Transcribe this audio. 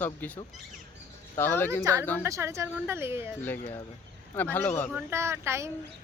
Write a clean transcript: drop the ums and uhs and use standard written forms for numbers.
সব কিছু, তাহলে কিন্তু একদম 4 ঘন্টা 4.5 ঘন্টা লেগে যাবে। লেগে যাবে, মানে ভালোভাবে। ঘন্টা টাইম।